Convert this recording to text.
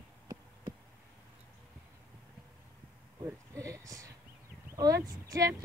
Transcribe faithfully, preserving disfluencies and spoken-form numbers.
What is this? Oh, that's definitely.